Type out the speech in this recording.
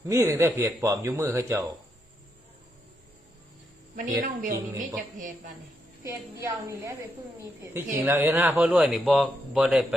มีตั้งแต่เพจปลอมอยู่มือเขาเจ้า วันนี้น้องเบลนี่มีจักเพจบัดนี้ เพจเดียวนี่แหละไปเพิ่งมีเพจ ที่จริงแล้วเอ็นห้าพ่อรวยนี่บ่ได้ไป